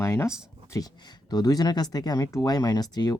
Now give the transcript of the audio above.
-3। তো দুইজনের কাছ থেকে আমি 2y -3।